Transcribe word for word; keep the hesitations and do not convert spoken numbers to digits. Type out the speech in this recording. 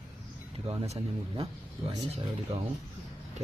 ဒီကောင်နှစ်ဆယ့်နှစ်မှုပြီနော်။ဒီကောင်ရင်ဆရာတို့ဒီကောင်ကို